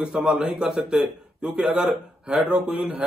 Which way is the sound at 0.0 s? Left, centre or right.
Centre.